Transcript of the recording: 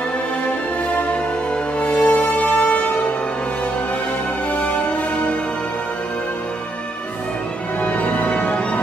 (no speech)